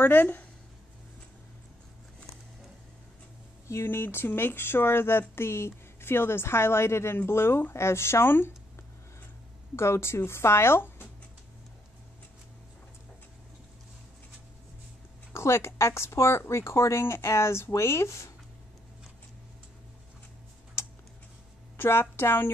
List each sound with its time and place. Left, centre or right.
0.0 s speech: left
3.6 s speech: left
9.8 s speech: left
15.3 s speech: left
20.8 s tick-tock: left
21.7 s a woman's voice: left